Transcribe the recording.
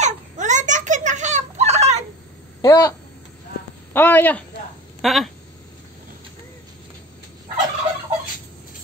Meledakin handphone. Ya. Oh ya. Ah.